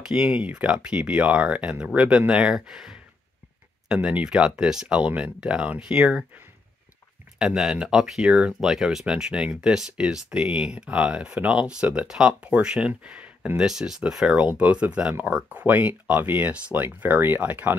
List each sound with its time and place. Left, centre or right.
0.0 s speech: centre
7.3 s speech: centre